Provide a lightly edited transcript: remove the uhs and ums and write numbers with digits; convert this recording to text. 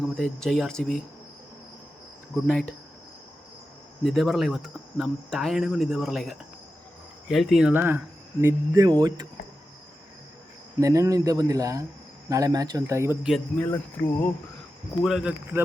ಮತ್ತು ಜೈ RCB. Good night. ನಿದ್ದೆ ಬರಲ್ಲ ಇವತ್ತು, ನಮ್ಮ ತಾಯಣೆಗೂ ನಿದ್ದೆ ಬರಲ್ಲ ಈಗ. ಹೇಳ್ತೀನಲ್ಲ, ನಿದ್ದೆ ಹೋಯ್ತು. ನೆನ್ನೆನೂ ನಿದ್ದೆ ಬಂದಿಲ್ಲ, ನಾಳೆ ಮ್ಯಾಚು ಅಂತ. ಇವತ್ತು ಗೆದ್ದ ಮೇಲಂತೂ ಕೂರಾಗ್ತದೆ.